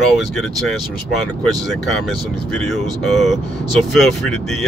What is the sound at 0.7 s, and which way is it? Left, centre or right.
Speech, centre.